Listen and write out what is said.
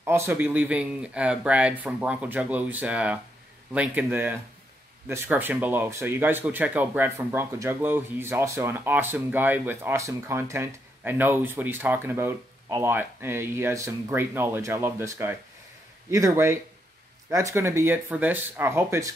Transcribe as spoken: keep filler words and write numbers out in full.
Also be leaving uh, Brad from Bronco Juggalo's uh, link in the description below. So you guys go check out Brad from Bronco Juggalo. He's also an awesome guy with awesome content and knows what he's talking about a lot. Uh, he has some great knowledge. I love this guy. Either way, that's gonna be it for this. I hope it's